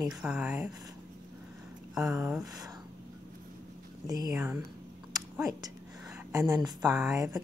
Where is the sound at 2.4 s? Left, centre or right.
Centre.